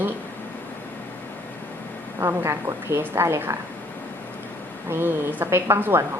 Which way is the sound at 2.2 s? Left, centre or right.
Right.